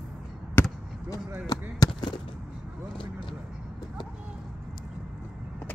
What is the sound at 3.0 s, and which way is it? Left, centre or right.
Speech, left.